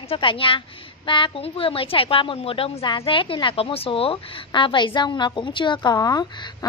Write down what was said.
Cho cả nhà. Và cũng vừa mới trải qua một mùa đông giá rét nên là có một số vảy rong nó cũng chưa có.